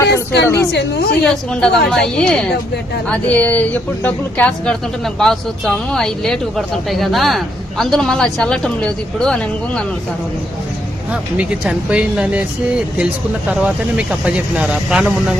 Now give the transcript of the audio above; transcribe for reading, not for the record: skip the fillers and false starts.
Serious ఉండదు అమ్మాయి. అది ఎప్పుడు డబ్బులు క్యాష్ కడుతుంటే మేము బాగా చూస్తాము, అవి లేటుగా పడుతుంటాయి కదా, అందులో మళ్ళీ చల్లటం లేదు ఇప్పుడు అని అనుకుని అన్నారు సార్ వాళ్ళు. మీకు చనిపోయింది అనేసి తెలుసుకున్న తర్వాతనే మీకు అప్పచెప్పినారా? ప్రాణం ఉన్న?